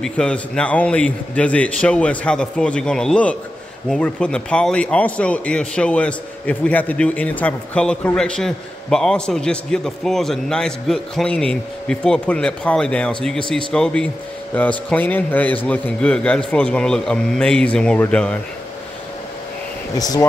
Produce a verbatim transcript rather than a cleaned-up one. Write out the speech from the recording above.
Because not only does it show us how the floors are gonna look when we're putting the poly, also it'll show us if we have to do any type of color correction, but also just give the floors a nice good cleaning before putting that poly down. So you can see Scobie uh, is cleaning. That is looking good, guys. This floor is gonna look amazing when we're done. This is why.